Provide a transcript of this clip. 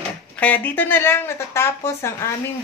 Kaya dito na lang natatapos ang aming